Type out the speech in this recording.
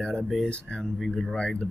Database, and we will write the